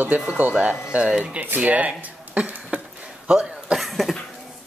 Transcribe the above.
Difficult at Tia. Gagged.